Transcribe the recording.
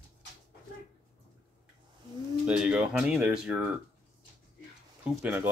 There you go, honey. There's your poop in a glass.